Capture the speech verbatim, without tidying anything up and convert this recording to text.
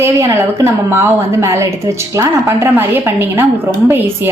தேவையான அளவுக்கு நம்ம மாவு வந்து மேலே எடுத்து வச்சுக்கலாம். நான் பண்ணுற மாதிரியே பண்ணிங்கன்னா உங்களுக்கு ரொம்ப ஈஸியாக.